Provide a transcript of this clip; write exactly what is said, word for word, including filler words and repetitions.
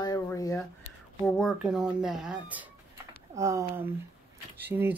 Diarrhea. We're working on that. Um, she needs